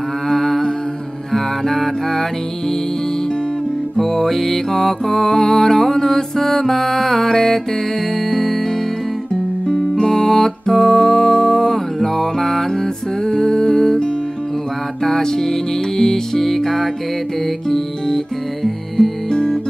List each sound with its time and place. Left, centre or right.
0.3 s humming: centre
1.3 s music: centre
3.9 s music: centre
9.9 s music: centre
13.2 s humming: centre
15.0 s music: centre
19.3 s music: centre